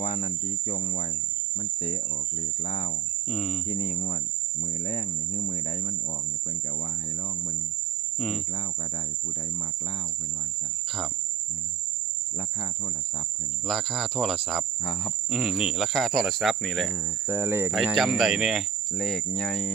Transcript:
ว่านั่นที่จงไว้ มันเตะออกเลขลาว อืม ที่นี่งวดมือแรงนี่คือมือใดมันออกนี่เพิ่นก็ว่าให้ลองมึง อืม เลขลาวก็ได้ผู้ใดมักลาวเพิ่นว่าซั่น ครับ ราคาโทรศัพท์เพิ่น ราคาโทรศัพท์ ครับ นี่ ราคาโทรศัพท์นี่แหละ แต่เลข ไผจำได้แน่ เลขใหญ่